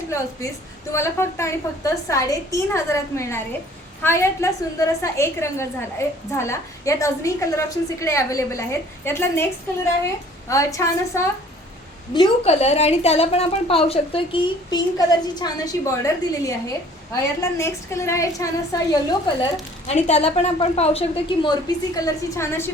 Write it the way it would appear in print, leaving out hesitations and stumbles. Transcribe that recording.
Blouse piece तुम्हाला फक्त आणि फक्त 3500त मिळणार आहे. हा यातला सुंदर असा एक रंग झाला. यात अजूनही कलर ऑप्शन्स इकडे अवेलेबल आहेत. यातला नेक्स्ट कलर आहे छान असा ब्ल्यू कलर आणि त्याला पण आपण पाहू शकतो की पिंक कलरची छान अशी बॉर्डर दिलेली आहे. यातला नेक्स्ट कलर आहे छान असा येलो कलर आणि त्याला पण आपण पाहू शकतो की मोरपिसी कलरची छान अशी.